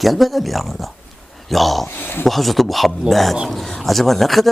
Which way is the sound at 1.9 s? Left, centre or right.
Left.